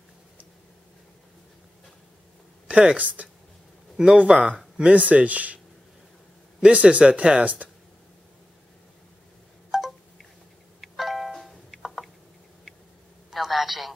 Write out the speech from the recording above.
Text Nova message. This is a test. No matching.